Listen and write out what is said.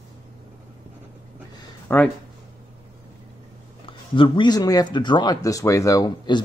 All right. The reason we have to draw it this way, though, is